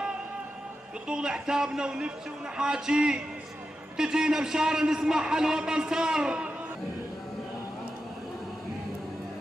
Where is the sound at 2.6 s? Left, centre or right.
Centre.